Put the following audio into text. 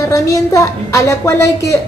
Herramienta a la cual hay que